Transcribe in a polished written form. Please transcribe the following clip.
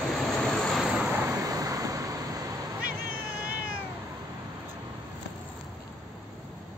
(no speech)